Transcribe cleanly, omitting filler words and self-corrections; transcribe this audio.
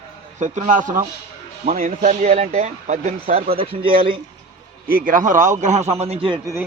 శత్రునాశనం. మనం ఎన్నిసార్లు చేయాలంటే 18 సార్లు ప్రదక్షిణ చేయాలి. ఈ గ్రహం రాహు గ్రహం సంబంధించేటిది.